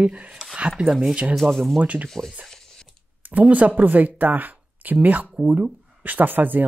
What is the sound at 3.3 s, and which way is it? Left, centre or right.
Speech, right.